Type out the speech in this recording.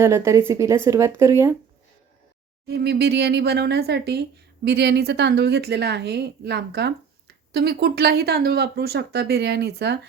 झालं तर रेसिपीला सुरुवात करूया. मी बिर्याणी बनवण्यासाठी बिर्याणीचा तांदूळ घेतलेला आहे लांबका. तुम्ही कुठलाही तांदूळ वापरू शकता बिर्याणीचा.